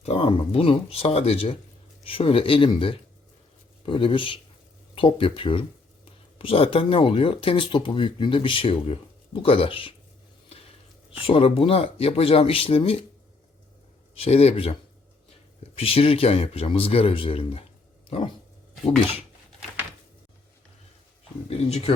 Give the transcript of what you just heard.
Tamam mı? Bunu sadece şöyle elimde böyle bir top yapıyorum. Bu zaten ne oluyor? Tenis topu büyüklüğünde bir şey oluyor. Bu kadar. Sonra buna yapacağım işlemi şeyde yapacağım. Pişirirken yapacağım. Izgara üzerinde. Tamam. Bu bir. Şimdi birinci.